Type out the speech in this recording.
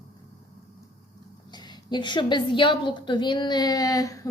Якщо без яблук, то він